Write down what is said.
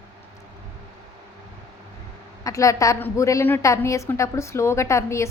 అట్లా బూరెలను టర్న్ చేసుకునేటప్పుడు స్లోగా టర్న్.